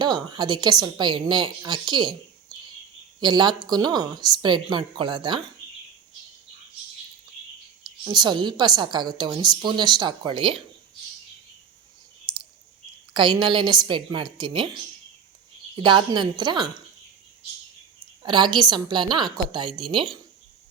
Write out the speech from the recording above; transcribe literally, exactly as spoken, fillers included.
ಅದಕ್ಕೆ ಸ್ವಲ್ಪ ಎಣ್ಣೆ ಹಾಕಿ ಎಲ್ಲದಕ್ಕೂ ಸ್ಪ್ರೆಡ್ ಮಾಡ್ಕೊಳ್ಳೋದ. ಒಂದು ಸ್ವಲ್ಪ ಸಾಕಾಗುತ್ತೆ, ಒಂದು ಸ್ಪೂನಷ್ಟು ಹಾಕ್ಕೊಳ್ಳಿ. ಕೈನಲ್ಲೇ ಸ್ಪ್ರೆಡ್ ಮಾಡ್ತೀನಿ. ಇದಾದ ನಂತರ ರಾಗಿ ಸಂಪ್ಳನ ಹಾಕ್ಕೋತಾ ಇದ್ದೀನಿ.